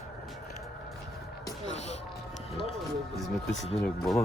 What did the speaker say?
Hizmette sınır yok. Balon.